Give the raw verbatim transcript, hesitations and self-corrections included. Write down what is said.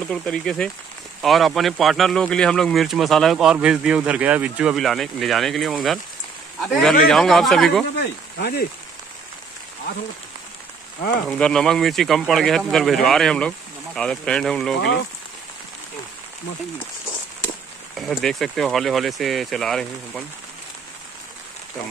तरीके से। और अपने पार्टनर लोगों के लिए हम लोग मिर्च मसाला और भेज दिए, उधर गया बिज्जू अभी लाने ले जाने के लिए, उधर उधर ले जाऊंगा आप सभी को। हाँ जी। हाँ। उधर नमक मिर्ची कम पड़ गया है तो उधर भिजवा रहे हैं हम लोग, आधे फ्रेंड है उन लोगों के लिए। देख सकते हो हौले हौले से चला रहे हैं अपन। तो।